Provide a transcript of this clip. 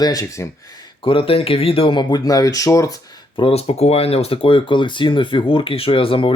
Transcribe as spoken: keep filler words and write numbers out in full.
Денчик всім. Коротеньке відео, мабуть, навіть шортс про розпакування ось такої колекційної фігурки, що я замовляв.